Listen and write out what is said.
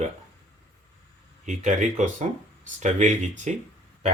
ఈ కర్రీ కోసం స్టవ్ వెలిగించి.